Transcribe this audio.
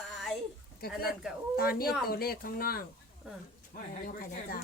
ย ก็คือ อันนั้นก็โอ้ ตอนนี้ ยอม ตัวเลขของน้อง เออ ยกให้นะจ๊ะ